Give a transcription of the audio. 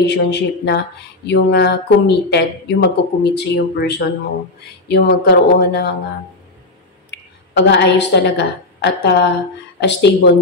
Relationship na yung committed, yung magko-commit sa yung person mo, yung magkaroon ng pag-aayos talaga at a stable.